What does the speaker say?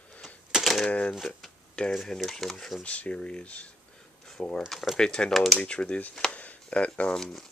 And Dan Henderson from Series 4. I paid $10 each for these at